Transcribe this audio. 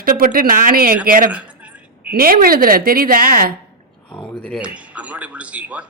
கஷ்டப்பட்டு நானே என் கேர நேம் எழுதுறேன், தெரியுதா? அவங்களுக்கு தெரியாது. I'm not able to see what.